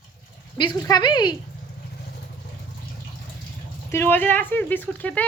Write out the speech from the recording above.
Biscuit খাবি? তুই রোজ আসিস বিস্কুট খেতে?